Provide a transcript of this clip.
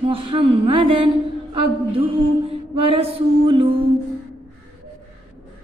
Muhammadan abduhu wa rasuluhu.